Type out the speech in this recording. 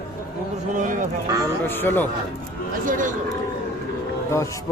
15-16। 10।